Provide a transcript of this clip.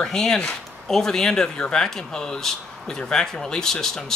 Your hand over the end of your vacuum hose with your vacuum relief system.